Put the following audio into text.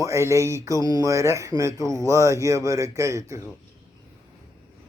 আলাইকুম ওয়া রাহমাতুল্লাহি ওয়া বারাকাতুহু।